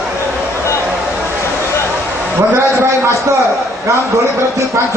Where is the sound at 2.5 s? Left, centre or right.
Right.